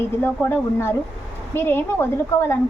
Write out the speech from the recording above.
ఇదిలో కూడా ఉన్నారు. మీరు ఏమి వదులుకోవాలనుకుంటున్నారు?